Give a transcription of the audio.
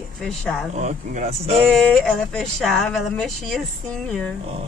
Fechava. Ó, que engraçado. E ela fechava, ela mexia assim, ó.